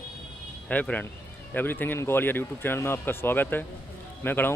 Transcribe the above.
है friend, everything in Gwalior YouTube channel में आपका स्वागत है। मैं खड़ा हूँ।